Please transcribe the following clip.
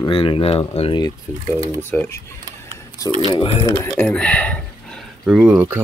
In and out underneath the building and such. So we're gonna go ahead and remove a couple.